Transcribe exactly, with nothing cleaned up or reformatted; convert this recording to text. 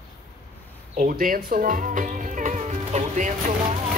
Oh, dance along. Oh, dance along.